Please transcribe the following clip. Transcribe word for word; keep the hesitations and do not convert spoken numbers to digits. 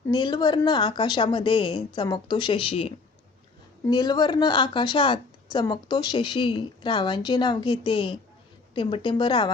नीलवर्ण आकाशामध्ये चमकतो शशी. नीलवर्ण आकाशात चमकतो शशी, रावांचे नाव घेते टिंबटिंब रावां.